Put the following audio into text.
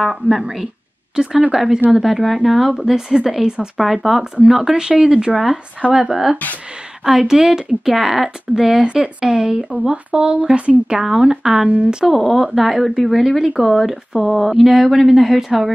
Memory. Just kind of got everything on the bed right now, but this is the ASOS Bride box. I'm not going to show you the dress, however, I did get this. It's a waffle dressing gown and thought that it would be really, really good for, you know, when I'm in the hotel room.